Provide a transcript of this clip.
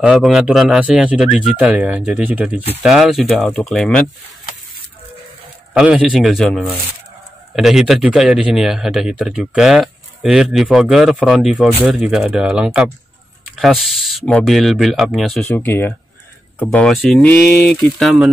Pengaturan AC yang sudah digital ya. Jadi sudah digital, sudah auto climate. Tapi masih single zone memang. Ada heater juga ya di sini ya. Ada heater juga, rear defogger, front defogger juga ada, lengkap. Khas mobil build up-nya Suzuki ya. Ke bawah sini kita